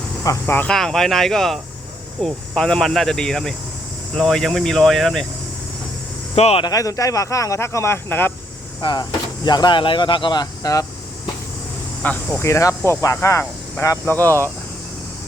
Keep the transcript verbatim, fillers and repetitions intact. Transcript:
อ่ะฝาข้างภายในก็โอ้ปั๊มน้ำมันน่าจะดีครับนี่ รอยยังไม่มีรอยนะครับนี่ ก็ถ้าใครสนใจฝาข้างก็ทักเข้ามานะครับ อ่าอยากได้อะไรก็ทักเข้ามานะครับ อ่ะโอเคนะครับ พวกฝาข้างนะครับ แล้วก็